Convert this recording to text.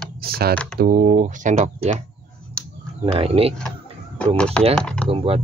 1 sendok ya. Nah, ini rumusnya pembuat.